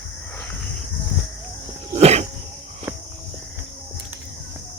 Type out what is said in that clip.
(no speech)